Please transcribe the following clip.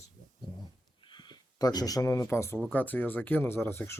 Так що, шановне панство, локацію я закину зараз, якщо.